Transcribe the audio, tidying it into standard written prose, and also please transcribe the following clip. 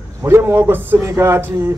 Mulye muwogo si migaati.